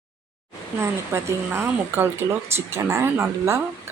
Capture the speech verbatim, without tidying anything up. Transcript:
நான் இன்றைக்கி பார்த்தீங்கன்னா முக்கால் கிலோ சிக்கனை நல்லா.